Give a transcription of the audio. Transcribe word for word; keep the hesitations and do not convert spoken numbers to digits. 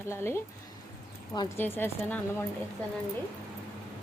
వెళ్ళాలి. వంట చేసేస్తాను, అన్నం వండేస్తానండి.